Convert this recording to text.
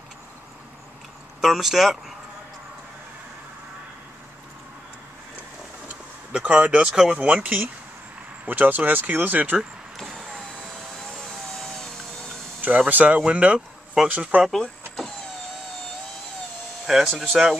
Thermostat. The car does come with one key, which also has keyless entry. Driver's side window functions properly. Passenger side.